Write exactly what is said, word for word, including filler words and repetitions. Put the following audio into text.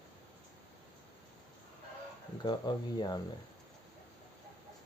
go owijamy.